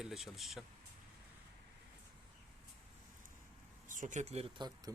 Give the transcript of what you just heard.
Elle çalışacağım. Soketleri taktım.